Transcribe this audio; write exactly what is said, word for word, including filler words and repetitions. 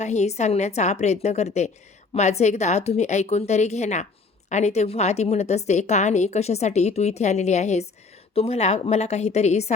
काही सांगण्याचा प्रयत्न करते, माझं एकदा तुम्ही ऐकून तरी घे ना. आणि तेव्हा ती म्हणत असते, का आणि कशासाठी तू इथे आलेली आहेस? तुम्हाला मला काहीतरी.